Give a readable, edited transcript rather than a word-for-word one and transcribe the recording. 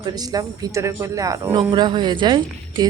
করেছিলাম, ভিতরে করলে আরও নোংরা হয়ে যায়।